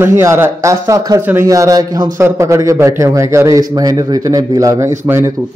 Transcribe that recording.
नहीं आ रहा है, ऐसा खर्च नहीं आ रहा है कि हम सर पकड़ के बैठे हुए हैं कि अरे इस महीने तो इतने बिल आ गए, इस महीने तो।